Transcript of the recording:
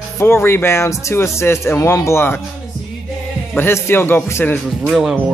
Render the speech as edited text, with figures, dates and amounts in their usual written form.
4 rebounds, 2 assists, and 1 block. But his field goal percentage was really horrible.